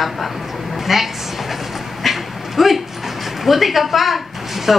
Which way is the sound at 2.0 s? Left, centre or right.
Centre.